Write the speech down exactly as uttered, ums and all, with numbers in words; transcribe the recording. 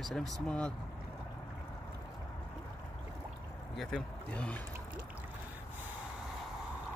So them small. You get him? Yeah.